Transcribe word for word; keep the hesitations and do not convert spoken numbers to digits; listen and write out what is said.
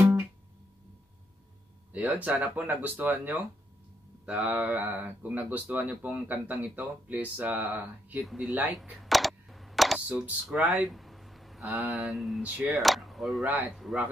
Ayun, sana po nagustuhan nyo. Uh, kung nagustuhan nyo po ang kantang ito, please uh, hit the like, subscribe, and share. Alright, rock.